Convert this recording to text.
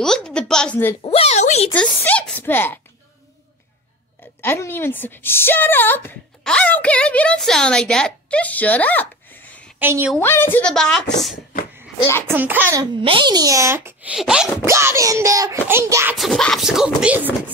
Looked at the box and said, wow, it's a six-pack. I don't even... Shut up! I don't care if you don't sound like that. Just shut up. And you went into the box like some kind of maniac and got in there and got to popsicle business.